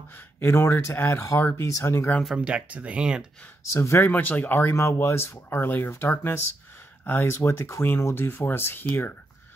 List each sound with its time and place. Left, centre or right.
0.1 s speech: left
2.3 s speech: centre
3.7 s speech: left
4.0 s speech: left
4.6 s speech: left